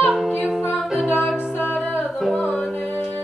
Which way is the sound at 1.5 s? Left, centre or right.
Left.